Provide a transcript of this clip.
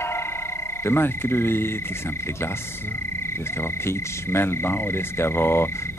Det märker du till exempel i glass. Det ska vara peach, melba och det ska vara.